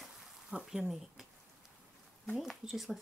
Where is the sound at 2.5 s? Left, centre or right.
Centre.